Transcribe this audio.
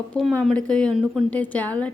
పప్పు మామిడికాయ వండుకుంటే చాలా.